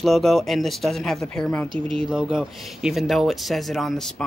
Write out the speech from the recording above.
Logo, and this doesn't have the Paramount DVD logo, even though it says it on the spine.